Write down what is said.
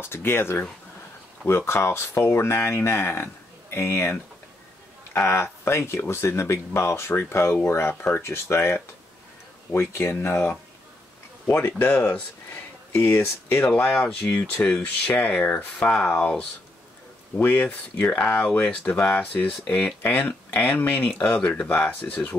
Together will cost $4.99, and I think it was in the BigBoss repo where I purchased that. We can what it does is it allows you to share files with your iOS devices and many other devices as